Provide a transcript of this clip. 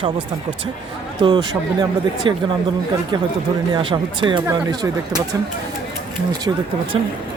অবস্থান করছে। তো সব মিলিয়ে আমরা দেখছি একজন আন্দোলনকারীকে হয়তো ধরে নিয়ে আসা হচ্ছে, আপনারা নিশ্চয়ই দেখতে পাচ্ছেন।